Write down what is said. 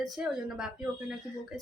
ওই জন্য বাপি ওকে নাকি বকেছে।